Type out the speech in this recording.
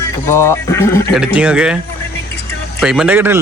ഇപ്പോ എഡിറ്റിംഗ് ഒക്കെ പേയ്മെന്റ് ഒക്കെ കിട്ടുന്നില്ലേ?